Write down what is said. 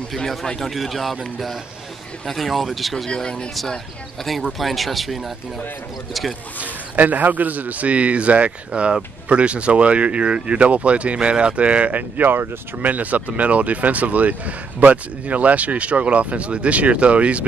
Pick me up if I don't do the job, and I think all of it just goes together, and it's I think we're playing stress-free, and it's good. And how good is it to see Zach producing so well? Your double play teammate out there, and y'all are just tremendous up the middle defensively. But last year he struggled offensively. This year, though, he's